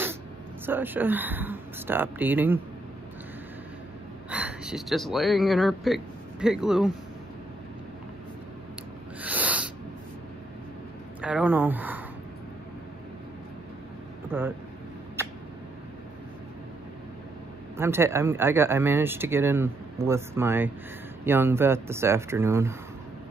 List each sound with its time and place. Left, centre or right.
0.7 s speech: centre
4.3 s speech: centre
9.2 s a sound: centre
11.1 s speech: centre
14.3 s speech: centre
17.7 s speech: centre